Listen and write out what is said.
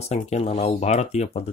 ಸಂಖ್ಯೆಯನ್ನು ನಾವು ಭಾರತೀಯ ಪದ್ಧತಿ.